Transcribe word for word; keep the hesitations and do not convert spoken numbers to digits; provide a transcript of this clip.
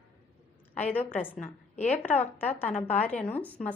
ఐదో ప్రశ్న, ఏ ప్రవక్త తన భార్యను శ్మశానంలో